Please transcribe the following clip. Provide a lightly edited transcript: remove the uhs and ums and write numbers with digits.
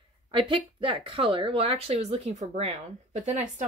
I picked that color. Well, actually I was looking for brown, but then I stumbled.